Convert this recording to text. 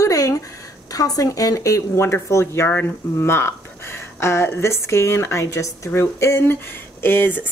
Including tossing in a wonderful yarn mop. This skein I just threw in is